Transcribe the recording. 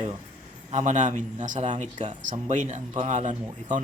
Ama namin, nasa langit ka, sambahin ang pangalan mo, ikaw.